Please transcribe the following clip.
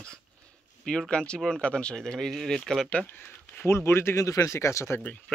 Pure Kanchipuram কাতান শাড়ি। দেখেন এই রেড কালারটা ফুল বডিতে কিন্তু ফ্রেন্ডস এই কাজটা থাকবে।